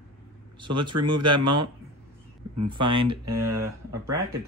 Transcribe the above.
So let's remove that mount and find a bracket.